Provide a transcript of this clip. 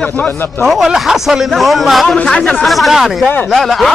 ما هو اللي حصل ان هم هو مش عايز ينقلب على اسمعني. الاستفتاء. لا.